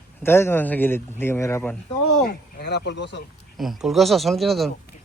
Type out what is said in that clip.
Tayo naman sa gilid, hindi ka mahirapan. Ito! Ayan na, Pulgoso. Pulgoso, sunod ka na doon.